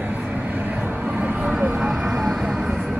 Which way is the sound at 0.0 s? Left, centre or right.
Right.